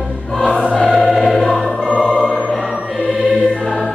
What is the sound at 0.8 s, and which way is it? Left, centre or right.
Choir, centre.